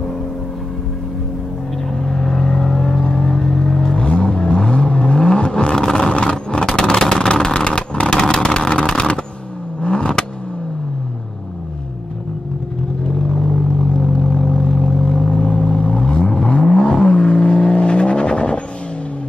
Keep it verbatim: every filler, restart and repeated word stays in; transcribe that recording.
(no speech)